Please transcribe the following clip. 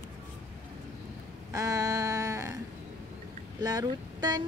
Larutan.